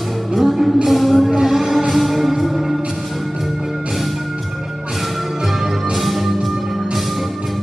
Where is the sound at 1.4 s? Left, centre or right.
Centre.